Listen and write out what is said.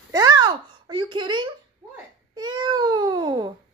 Ew! Are you kidding? What? Ew!